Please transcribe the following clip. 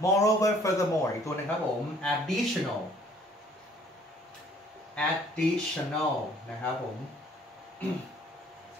Moreover, furthermore อีกตัวหนึ่งครับผม additional, additional นะครับผม